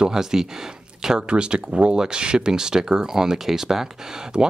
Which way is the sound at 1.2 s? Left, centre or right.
Right.